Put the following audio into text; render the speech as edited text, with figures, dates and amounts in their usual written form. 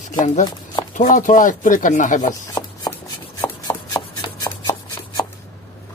इसके अंदर थोड़ा थोड़ा स्प्रे करना है बस।